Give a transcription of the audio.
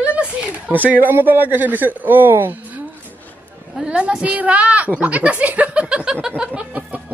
Nasira. Nasira mo talaga siya. Oh. Hala, nasira! Bakit nasira?